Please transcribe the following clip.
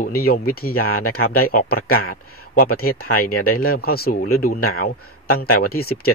นิยมวิทยานะครับได้ออกประกาศว่าประเทศไทยเนี่ยได้เริ่มเข้าสู่ฤดูหนาวตั้งแต่วันที่